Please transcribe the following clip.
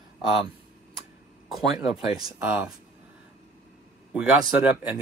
Quaint little place. We got set up, and